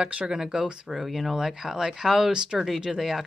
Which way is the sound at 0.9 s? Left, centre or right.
Centre.